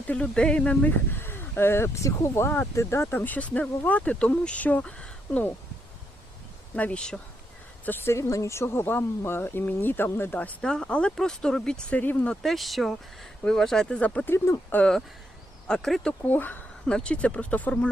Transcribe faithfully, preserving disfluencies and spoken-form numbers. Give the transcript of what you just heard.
Людей на них, е, психувати, да, там щось нервувати, тому що, ну, навіщо? Це ж все рівно нічого вам е, і мені там не дасть. Да? Але просто робіть все рівно те, що ви вважаєте за потрібним, е, а критику навчіться просто формулювати.